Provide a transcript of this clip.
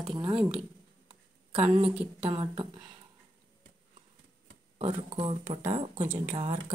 பார்த்திங்கன்னா இப்படி கண்ணு கிட்ட மட்டும் ஒரு கோடு போட்டால் கொஞ்சம் டார்க்காக.